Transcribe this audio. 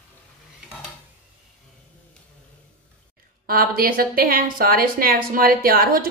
आप देख सकते हैं सारे स्नैक्स हमारे तैयार हो चुके।